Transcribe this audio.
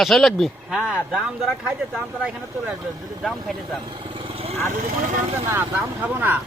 আশাই লাগবে। হ্যাঁ, জাম যারা খাইতে চান তারা এখানে চলে আসবেন যদি জাম খাইতে চান। আর যদি মনে করেন যে না জাম খাবো না।